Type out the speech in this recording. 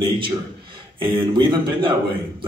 Nature. And we haven't been that way.